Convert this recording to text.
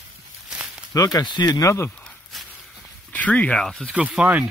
Look, I see another tree house. Let's go find.